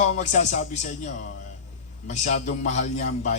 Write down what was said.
Magsasabi sa inyo, masyadong mahal niya ang bayan.